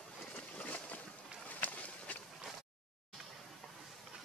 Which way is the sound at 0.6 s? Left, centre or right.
Left.